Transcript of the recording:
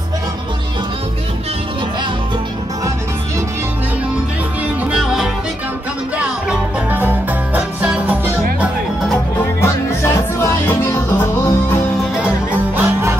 Spent all my money on a good night in the town. I've been stinking and drinking, and now I think I'm coming down. One shot to kill, one shot so I ain't ill. What